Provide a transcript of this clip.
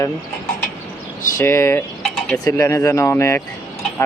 সে এসির লাইনে যেন অনেক।